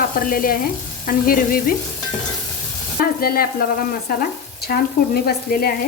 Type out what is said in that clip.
वापरलेली आहे आणि हिरवी बी. भाजलेला आहे आपला बघा मसाला, छान फोडणी बसलेली आहे.